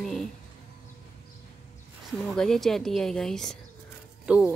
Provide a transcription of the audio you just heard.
Nih. Semoga aja jadi ya guys. Tuh.